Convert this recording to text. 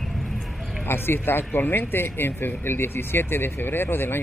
Así está actualmente en el 17 de febrero del año.